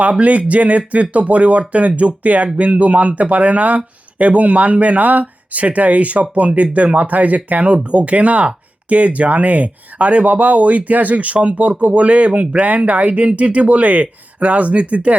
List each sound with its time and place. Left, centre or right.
0.0 s speech: right